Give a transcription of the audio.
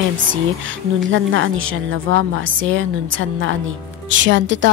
Em si, nun hlanna a ni hran lova, mahse nun chhanna a ni. Thiante.